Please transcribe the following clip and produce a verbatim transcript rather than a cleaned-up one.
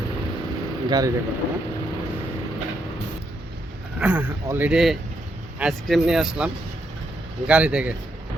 গাড়িতে করে। হ্যাঁ, already ice cream নিয়ে আসলাম গাড়ি থেকে।